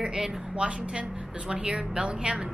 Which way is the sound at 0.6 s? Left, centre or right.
Right.